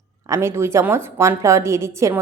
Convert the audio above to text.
আমি 2 চামচ কর্নফ্লাওয়ার দিয়ে দিচ্ছি এর।